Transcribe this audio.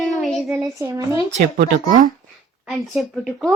విడుదల చేయమని చెప్పుటకు. అని చెప్పుటకు.